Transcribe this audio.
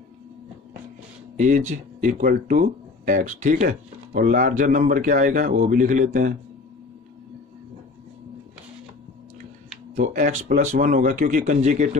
Is equal to x, ठीक है। और लार्जर नंबर क्या आएगा वो भी लिख लेते हैं, तो x plus 1 होगा क्योंकि कंजेकेटिव।